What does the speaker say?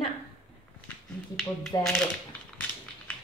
Di tipo 0.